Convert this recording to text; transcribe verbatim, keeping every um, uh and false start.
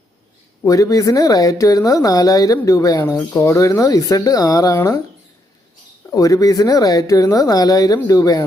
ഒരു പീസിന് റേറ്റ് വരുന്നത് നാലായിരം രൂപയാണ്. കോഡ് വരുന്നത് ഇസഡ് ആറാണ്. ഒരു പീസിന് റേറ്റ് വരുന്നത് നാലായിരം രൂപയാണ്.